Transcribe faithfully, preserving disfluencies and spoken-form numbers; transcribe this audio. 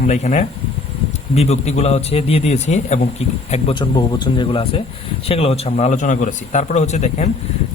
আমরা এখানে বিভক্তিগুলো হচ্ছে দিয়ে দিয়েছি এবং কি এক বচন বহুবচন যেগুলো আছে সেগুলো হচ্ছে আমরা আলোচনা করেছি। তারপরে হচ্ছে দেখেন।